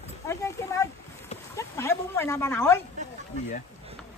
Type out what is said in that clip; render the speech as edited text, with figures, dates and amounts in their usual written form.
Ê, Kim ơi, chết mẹ bung rồi nè bà nội. Gì vậy?